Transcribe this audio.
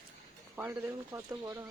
ফলটা দেখুন কত বড়।